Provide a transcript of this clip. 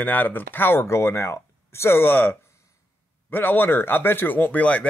Out of the power going out. So, but I wonder, I bet you it won't be like that.